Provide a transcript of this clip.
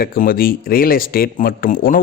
இறக்குமதி, real estate மற்றும் உணவு.